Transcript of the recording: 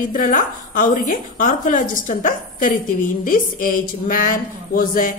ಇದ್ರಲ್ಲ, ಅವರಿಗೆ ಆರ್ಕಿಯಾಲಜಿಸ್ಟ್ ಅಂತ ಕರಿತೀವಿ. In this age man was a